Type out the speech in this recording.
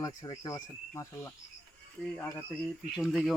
লাগছে, দেখতে পাচ্ছেন মাশাআল্লাহ। এই আগা থেকে পিছন দিকে।